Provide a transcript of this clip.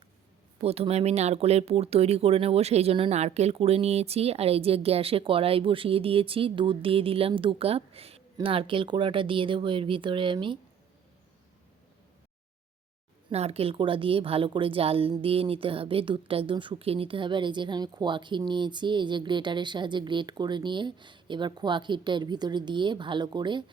প্রথমে আমি নারকলের পুর তৈরি করে নেব, সেই জন্য নারকেল কুড়ে নিয়েছি। আর এই যে গ্যাসে কড়াই বসিয়ে দিয়েছি, দুধ দিয়ে দিলাম 2 কাপ। নারকেল কোড়াটা দিয়ে দেবো এর ভিতরে আমি। নারকেল কোড়া দিয়ে ভালো করে জাল দিয়ে নিতে হবে, দুধটা একদম শুকিয়ে নিতে হবে। আর এই যেখানে আমি খোয়া ক্ষীর নিয়েছি, এই যে গ্রেটারের সাহায্যে গ্রেট করে নিয়ে এবার খোয়া ক্ষীরটা এর ভিতরে দিয়ে ভালো করে।